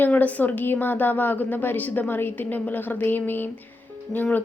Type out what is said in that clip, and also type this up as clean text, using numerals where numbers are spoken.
ഞങ്ങളുടെ സ്വർഗീയ മാതാവാകുന്ന പരിശുദ്ധ മറിയത്തിന്റെ ഹൃദയമേ, ഞങ്ങൾക്ക്